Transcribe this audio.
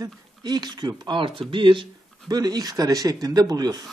X küp artı 1 bölü x kare şeklinde buluyorsun.